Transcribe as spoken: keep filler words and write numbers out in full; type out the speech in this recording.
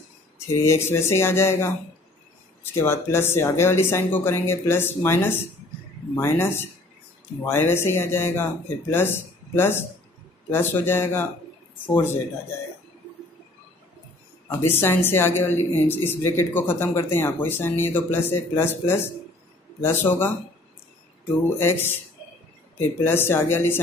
Three x वैसे ही आ जाएगा। उसके बाद प्लस से आगे वाली साइन को करेंगे, plus minus minus Y वैसे ही आ जाएगा, फिर plus plus plus हो जाएगा, फोर जेड आ जाएगा। अब इस साइन से आगे वाली इस ब्रैकेट को ख़त्म करते हैं, यहाँ कोई साइन नहीं है तो प्लस है, plus plus plus होगा टू एक्स, फिर प्लस से आगे वाली साइन।